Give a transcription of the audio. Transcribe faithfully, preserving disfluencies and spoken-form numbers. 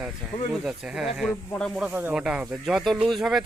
আচ্ছা, লুজ আছে, হ্যাঁ হ্যাঁ। মোটা মোটা তাজা। মোটা হবে, যত লুজ হবে।